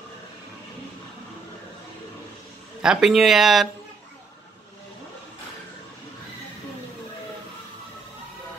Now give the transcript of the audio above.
Happy New Year.